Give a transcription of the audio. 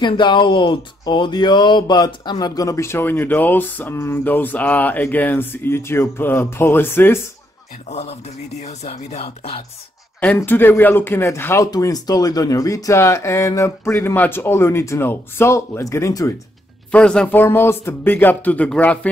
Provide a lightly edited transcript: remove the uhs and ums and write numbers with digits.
You can download audio, but I'm not gonna be showing you those. Those are against YouTube policies. And all of the videos are without ads. And today we are looking at how to install it on your Vita and pretty much all you need to know. So let's get into it. First and foremost, big up to the Graphene.